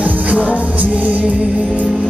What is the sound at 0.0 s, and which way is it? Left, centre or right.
Music, right.